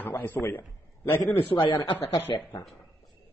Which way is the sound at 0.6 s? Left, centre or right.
Left.